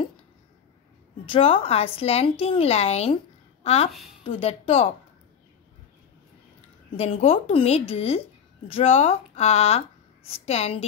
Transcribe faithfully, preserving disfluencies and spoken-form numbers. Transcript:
Draw a slanting line up to the top. Then go to middle, draw a standing.